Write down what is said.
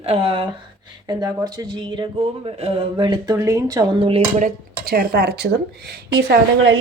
എന്താ കുറച്ച് ജീരകവും വെളുത്തുള്ളിയും ചുവന്നുള്ളിയും കൂടെ ചേർത്ത് അരച്ചതും ഈ സാധനങ്ങളെല്ലാം.